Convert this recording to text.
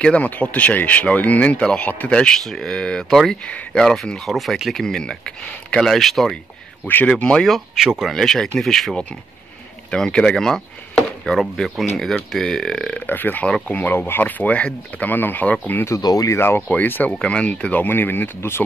كده ما تحطش عيش، لو ان انت لو حطيت عيش طري اعرف ان الخروف هيتلكم منك. كل عيش طري وشرب مية، شكرا، العيش هيتنفش في بطنه. تمام كده يا جماعة، يا رب يكون قدرت أفيد حضراتكم ولو بحرف واحد. أتمنى من حضراتكم ان انتوا تدعوا لي دعوه كويسة، وكمان تدعموني بان انتوا تدوسوا.